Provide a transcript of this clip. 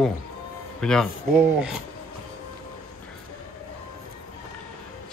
그냥 오.